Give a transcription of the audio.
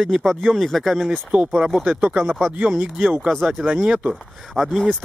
Подъемник на каменный столб работает только на подъем, нигде указателя нету. Администрация.